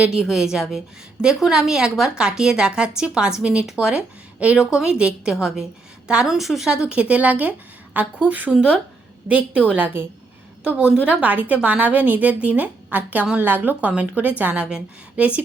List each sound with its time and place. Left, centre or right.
0.0 s a woman's voice: centre